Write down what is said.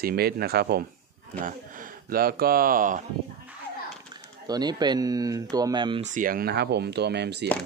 4 เมตรนะครับผมนะ แล้วก็ ตัวนี้เป็นตัวแมมเสียงนะครับผมตัวแมมเสียง